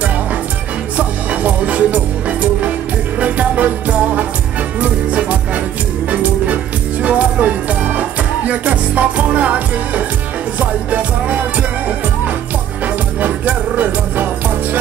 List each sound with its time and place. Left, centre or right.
0.9 s music: right
12.8 s music: right